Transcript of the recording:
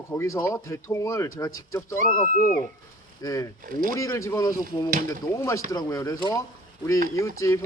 거기서 대통을 제가 직접 썰어갖고, 예, 오리를 집어넣어서 구워 먹었는데 너무 맛있더라고요. 그래서 우리 이웃집.